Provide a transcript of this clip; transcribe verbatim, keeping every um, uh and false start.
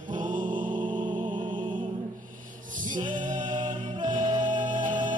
Por siempre.